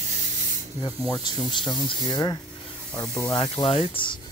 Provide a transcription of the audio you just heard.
We have more tombstones here. Our black lights.